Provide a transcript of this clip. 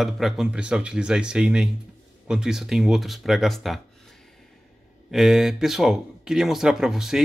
Para quando precisar utilizar esse aí, né? Enquanto isso eu tenho outros para gastar. Pessoal, queria mostrar para vocês.